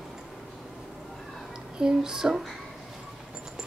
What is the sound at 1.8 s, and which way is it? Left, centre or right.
Speech, centre.